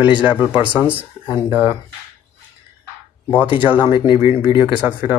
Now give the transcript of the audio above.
Village level persons. And बहुत ही जल्द हम एक नई वीडियो के साथ फिर।